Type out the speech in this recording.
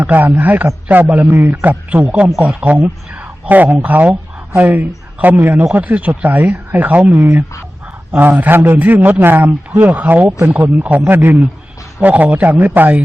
การให้กับเจ้าบารมีกลับสู่อ้อมกอดของ พ่อของเขา ให้เขามีอนาคตที่สดใส ให้เขามี ทางเดินที่งดงามเพื่อเขาเป็นคนของแผ่นดิน ก็ขอจากนี้ไป